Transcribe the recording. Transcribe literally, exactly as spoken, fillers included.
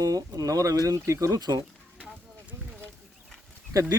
હું નમ્ર વિનંતી કરું છું કે.